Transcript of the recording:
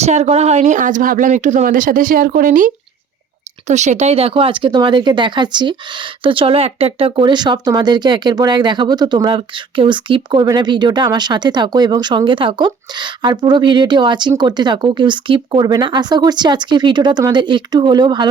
Share করা হয়নি, আজ ভাবলাম একটু তোমাদের সাথে শেয়ার করে নিই। তো সেটাই দেখো আজকে তোমাদেরকে দেখাচ্ছি। তো চলো একটা একটা করে সব তোমাদেরকে একের পর এক দেখাবো। তো তোমরা কেউ স্কিপ করবে না ভিডিওটা, আমার সাথে থাকো এবং সঙ্গে থাকো আর পুরো ভিডিওটি ওয়াচিং করতে থাকো, কেউ স্কিপ করবে না। আশা করছি আজকে ভিডিওটা তোমাদের একটু হলেও ভালো।